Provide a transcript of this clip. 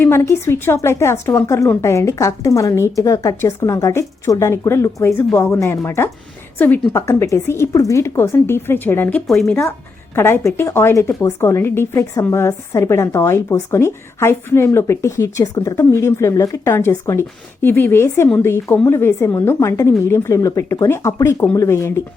మనకి స్వీట్ షాప్లో అయితే అష్టవంకర్లు ఉంటాయండి. కాకపోతే మనం నీట్గా కట్ చేసుకున్నాం కాబట్టి చూడడానికి కూడా లుక్ వైజ్ బాగున్నాయి అనమాట. సో వీటిని పక్కన పెట్టేసి ఇప్పుడు వీటి కోసం డీప్ ఫ్రై చేయడానికి పొయ్యి మీద కడాయి పెట్టి ఆయిల్ అయితే పోసుకోవాలండి. డీప్ ఫ్రైకి సరిపడేంత ఆయిల్ పోసుకొని హై ఫ్లేమ్లో పెట్టి హీట్ చేసుకున్న తర్వాత మీడియం ఫ్లేమ్లోకి టర్న్ చేసుకోండి. ఇవి వేసే ముందు, ఈ కొమ్ములు వేసే ముందు మంటని మీడియం ఫ్లేమ్లో పెట్టుకొని అప్పుడు ఈ కొమ్ములు వేయండి.